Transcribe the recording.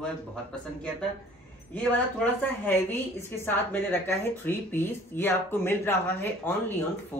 बहुत पसंद किया था। ये वाला थोड़ा सा हैवी, इसके साथ मैंने रखा है 3 पीस, ये आपको मिल रहा है ओनली ऑन।